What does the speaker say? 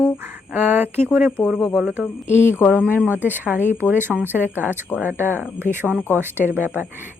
কি করে পরবো বলো তো? এই গরমের মধ্যে শাড়ি পরে সংসারে কাজ করাটা ভীষণ কষ্টের ব্যাপার।